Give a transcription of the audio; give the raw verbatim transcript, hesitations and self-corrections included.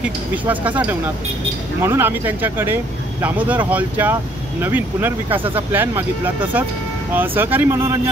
विश्वास कसा ठेवणार? म्हणून आम्ही त्यांच्याकडे दामोदर हॉलच्या नवीन पुनर्विकासाचा प्लॅन मागितला. तसंच सहकारी मनोरंजन.